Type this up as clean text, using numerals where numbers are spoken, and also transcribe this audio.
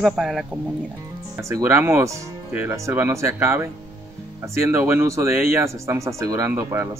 Para la comunidad. Aseguramos que la selva no se acabe. Haciendo buen uso de ellas, estamos asegurando para los